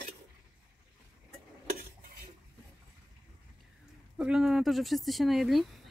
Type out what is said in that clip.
Wygląda na to, że wszyscy się najedli.